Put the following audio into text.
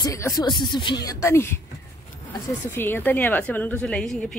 ꯑꯁꯤꯁꯨ ꯐꯤ ꯉꯥꯛꯇꯅꯤ꯫ ꯑꯁꯤꯁꯨ ꯐꯤ ꯉꯥꯛꯇꯅꯦꯕ꯫ ꯑꯁꯤ ꯃꯅꯨꯡꯗꯁꯨ ꯂꯩꯔꯤꯁꯤꯡꯁꯦ ꯐꯤ꯫